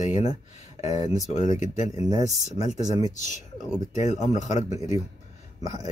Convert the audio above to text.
زينا، نسبة قليلة جدا. الناس ما التزمتش، وبالتالي الأمر خرج من إيديهم.